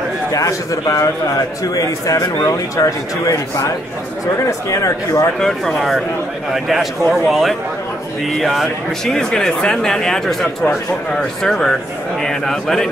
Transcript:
Dash is at about 287. We're only charging 285. So we're going to scan our QR code from our Dash Core wallet. The machine is going to send that address up to our server and let it